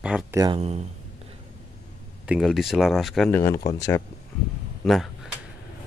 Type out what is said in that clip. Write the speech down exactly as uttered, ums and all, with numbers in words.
Part yang tinggal diselaraskan dengan konsep. Nah.